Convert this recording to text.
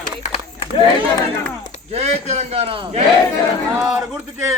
జై తెలంగాణ. జై తెలంగాణ. గుర్తుకే.